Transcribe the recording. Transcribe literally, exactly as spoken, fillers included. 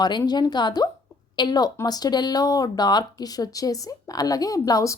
Orange అని కాదు, yellow, mustard yellow darkish వచ్చేసి, అలాగే బ్లౌజ్.